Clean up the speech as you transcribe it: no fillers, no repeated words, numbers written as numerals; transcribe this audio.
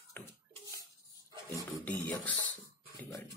2 into dx divide.